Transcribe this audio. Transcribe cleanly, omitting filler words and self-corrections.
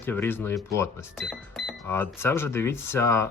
Різної плотності. А це вже дивіться.